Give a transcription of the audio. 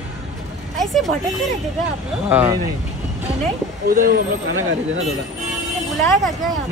ऐसे भटकते रहते क्या आप लोग? हाँ। नहीं। नहीं? उधर वो हम लोग खाना खा रहे थे ना थोड़ा। बुलाया था क्या यहाँ?